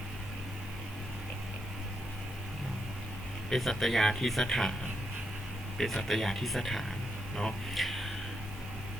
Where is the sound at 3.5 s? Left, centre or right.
Centre.